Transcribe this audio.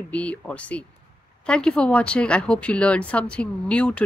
B or C. Thank you for watching. I hope you learned something new today.